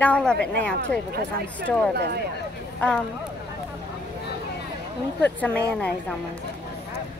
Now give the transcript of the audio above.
All of it now, too, because I'm starving. Let me put some mayonnaise on my.